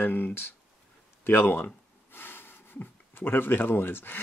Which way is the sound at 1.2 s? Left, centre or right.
Left.